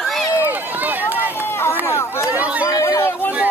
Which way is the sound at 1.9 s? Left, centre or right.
Left.